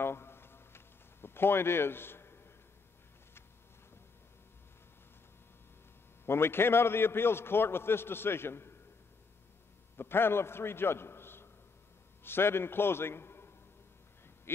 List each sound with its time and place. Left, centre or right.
0.0 s a sound: left
6.2 s a man's voice: left
9.9 s a man's voice: left